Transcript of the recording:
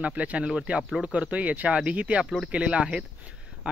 आपल्या चॅनलवरती अपलोड करतोय. याच्या आधीही ते अपलोड केलेलं आहेत.